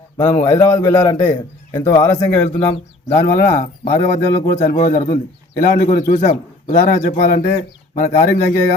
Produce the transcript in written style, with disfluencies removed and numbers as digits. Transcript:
మనము హైదరాబాద్కు వెళ్ళాలంటే ఎంతో ఆలస్యంగా వెళ్తున్నాం. దానివలన మార్గ మధ్యంలో కూడా చనిపోవడం జరుగుతుంది. ఇలాంటి కొన్ని చూసాం. ఉదాహరణ చెప్పాలంటే మన కార్యం జంకయ్య.